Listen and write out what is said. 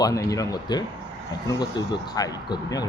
하는 이런 것들, 그런 것들도 다 있거든요.